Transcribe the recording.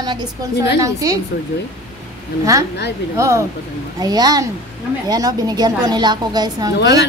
Nag-sponsor ng cake. Sponsor, Joy? Ha? Oo. Ayan. Ayan o, binigyan po nila ako guys ng cake.